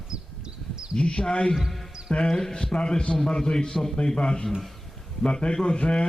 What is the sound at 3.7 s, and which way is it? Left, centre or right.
Speech, centre.